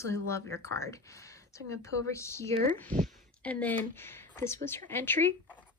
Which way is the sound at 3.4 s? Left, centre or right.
Centre.